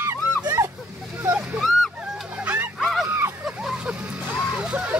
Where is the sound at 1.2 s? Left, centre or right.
Right.